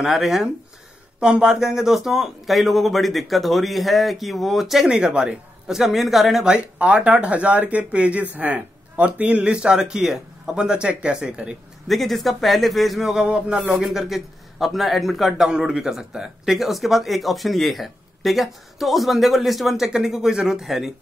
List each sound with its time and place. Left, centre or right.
0.0 s a man's voice: centre
6.5 s speech: centre
11.9 s a man's voice: centre